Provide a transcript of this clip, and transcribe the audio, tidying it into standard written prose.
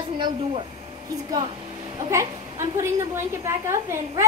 No door. He's gone. Okay, I'm putting the blanket back up and